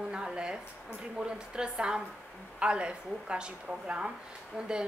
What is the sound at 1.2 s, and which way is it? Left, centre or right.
Speech, centre.